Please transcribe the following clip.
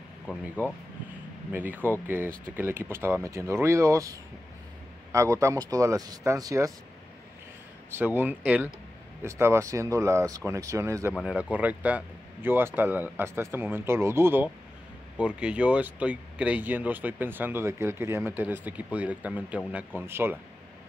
Conmigo. Me dijo que el equipo estaba metiendo ruidos. Agotamos todas las instancias. Según él, estaba haciendo las conexiones de manera correcta. Yo hasta este momento lo dudo, porque yo estoy creyendo, estoy pensando de que él quería meter este equipo directamente a una consola.